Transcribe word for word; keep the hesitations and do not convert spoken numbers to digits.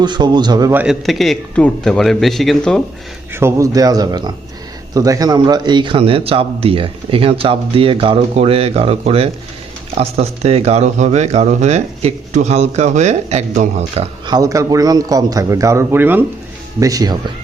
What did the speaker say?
সবুজ হবে বা এর থেকে একটু উঠতে পারে, বেশি কিন্তু সবুজ দেওয়া যাবে না। তো দেখেন আমরা এইখানে চাপ দিয়ে, এখানে চাপ দিয়ে গাঢ় করে গাঢ় করে আস্তে আস্তে গাঢ় হবে, গাঢ় হয়ে একটু হালকা হয়ে একদম হালকা, হালকার পরিমাণ কম থাকবে, গাঢ়র পরিমাণ বেশি হবে।